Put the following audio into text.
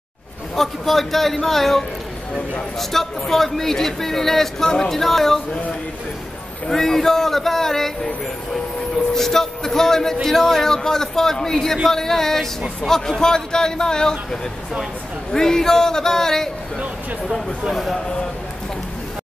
Occupy Daily Mail. Stop the five media billionaires climate denial. Read all about it. Stop the climate denial by the five media billionaires. Occupy the Daily Mail. Read all about it.